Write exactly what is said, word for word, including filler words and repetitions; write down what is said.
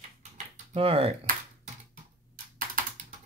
All right.